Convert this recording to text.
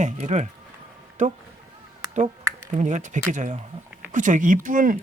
얘를 똑, 똑 그러면 얘가 벗겨져요. 그렇죠. 이게 이쁜.